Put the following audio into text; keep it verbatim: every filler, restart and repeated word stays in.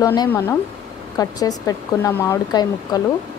లోనే మనం కట్ చేసి పెట్టుకున్న మామిడికాయ ముక్కలు.